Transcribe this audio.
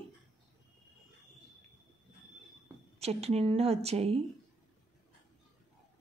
చెట్టు నిండా వచ్చాయి.